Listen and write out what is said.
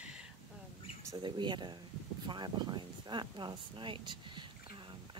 So that we had a fire behind that last night.